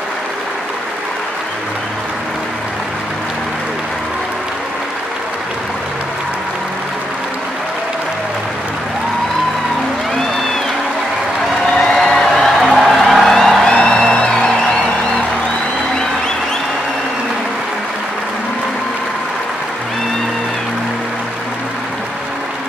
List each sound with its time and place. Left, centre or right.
11.8 s a sound: centre
12.6 s music: centre
13.7 s music: centre